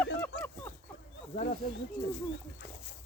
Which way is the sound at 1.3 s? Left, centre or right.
Left.